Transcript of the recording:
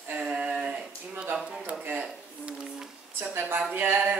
In modo appunto che certe barriere.